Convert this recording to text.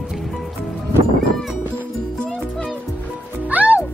Oh!